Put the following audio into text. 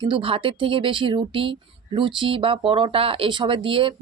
কিন্তু ভাতের থেকে বেশি রুটি, লুচি বা পরোটা এসবে দিয়ে।